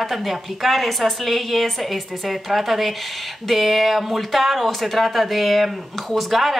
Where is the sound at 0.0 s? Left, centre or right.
Centre.